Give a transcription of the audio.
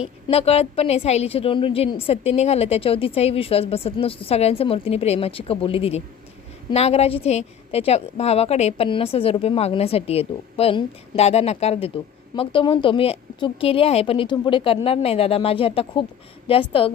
नकळतपणे सायलीच्या तोंडून जे सत्य निघालं त्याच्यावर तिचाही विश्वास बसत नसतो. सगळ्यांसमोर तिने प्रेमाची कबुली दिली. नागराज इथे त्याच्या भावाकडे 50,000 रुपये मागण्यासाठी येतो, पण दादा नकार देतो. मग तो म्हणतो, मी चूक केली आहे, पण इथून पुढे करणार नाही दादा, माझी आता खूप जास्त.